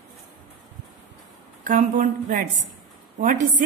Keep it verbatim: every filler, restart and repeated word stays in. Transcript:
Compound words. What is a